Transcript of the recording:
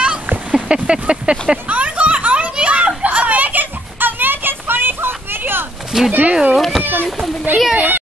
I want to be on America's Funniest Home Videos. You do? Here.